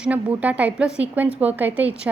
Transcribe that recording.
చిన్న బూటా టైప్లో సీక్వెన్స్ వర్క్ అయితే ఇచ్చారు.